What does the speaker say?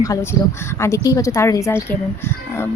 ভালো ছিল। আর দেখতেই পাচ্ছ তার রেজাল্ট কেমন।